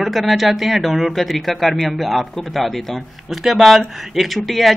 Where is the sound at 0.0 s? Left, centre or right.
Centre.